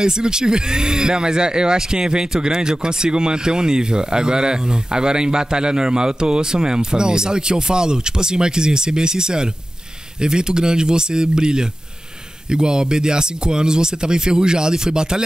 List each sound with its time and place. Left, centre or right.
0.0 s speech: right